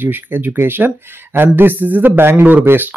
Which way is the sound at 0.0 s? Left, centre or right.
Right.